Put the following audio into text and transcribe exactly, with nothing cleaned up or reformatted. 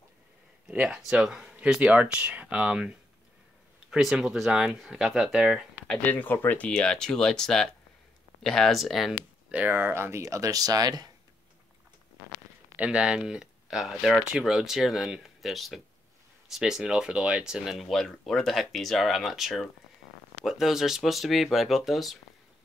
Yeah, so here's the arch. Um, pretty simple design. I got that there. I did incorporate the uh, two lights that it has, and they are on the other side. And then uh, there are two roads here, and then there's the space in the middle for the lights, and then what, what the heck these are, I'm not sure what those are supposed to be, but I built those.